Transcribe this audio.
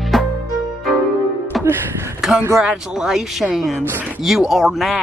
Congratulations, you are now.